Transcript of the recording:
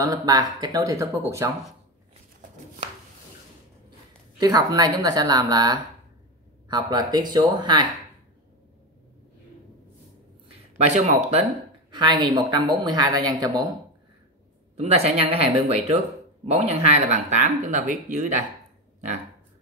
Toán lớp 3, kết nối tri thức với cuộc sống. Tiết học hôm nay chúng ta sẽ làm là học là tiết số 2. Bài số 1 tính 2142 ta nhân cho 4. Chúng ta sẽ nhân cái hàng đơn vị trước. 4 nhân 2 là bằng 8, chúng ta viết dưới đây.